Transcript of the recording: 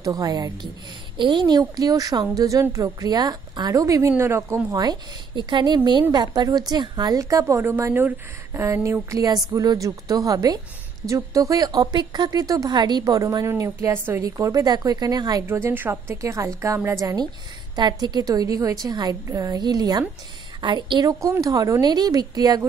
হয় আর কি। এই নিউক্লিয় সংযোজন প্রক্রিয়া আরও বিভিন্ন রকম হয়। এখানে মেন ব্যাপার হচ্ছে হালকা পরমাণুর নিউক্লিয়াসগুলো যুক্ত হবে, যুক্ত হয়ে অপেক্ষাকৃত ভারী পরমাণু নিউক্লিয়াস তৈরি করবে। দেখো এখানে হাইড্রোজেন সব থেকে হালকা আমরা জানি, তার থেকে তৈরি হয়েছে হিলিয়াম। আর এরকম ধরনেরই বিক্রিয়াগুলো।